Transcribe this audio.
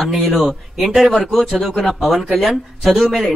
అన్నయ్యలు. ఇంటర్ వరకు చదువుకున్న పవన్ కళ్యాణ్ చదువు మీద.